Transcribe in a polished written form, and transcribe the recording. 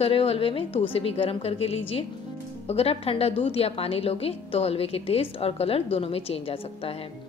कर रहे हो हलवे में तो उसे भी गर्म करके लीजिए। अगर आप ठंडा दूध या पानी लोगे तो हलवे के टेस्ट और कलर दोनों में चेंज आ सकता है।